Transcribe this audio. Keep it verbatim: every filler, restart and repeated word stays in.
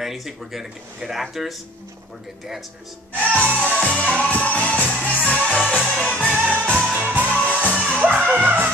Man, you think we're good, good actors? We're good dancers.